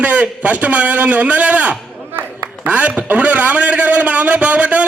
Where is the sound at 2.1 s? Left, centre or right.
Right.